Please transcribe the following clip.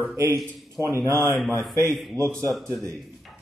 829, My Faith Looks Up to Thee.